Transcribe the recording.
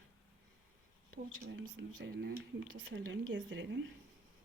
Poğaçalarımızın üzerine yumurta sarılarını gezdirelim.